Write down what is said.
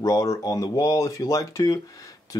router on the wall if you like to.